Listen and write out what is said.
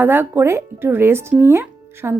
দাওয়া করে একটু রেস্ট নিয়ে সন্ধ্যা।